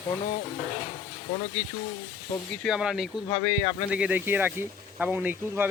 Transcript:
কোনো কিছু সব কিছুই আমরা নিখুঁতভাবে আপনাদেরকে দেখিয়ে রাখি এবং নিখুঁতভাবে।